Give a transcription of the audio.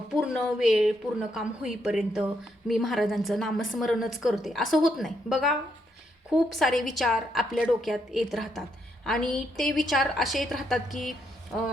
पूर्ण वेळ पूर्ण काम होईपर्यंत मी महाराजांचं नामस्मरणच करते, असं होत नाही. बघा, खूप सारे विचार आपल्या डोक्यात येत राहतात आणि ते विचार असे येत राहतात की.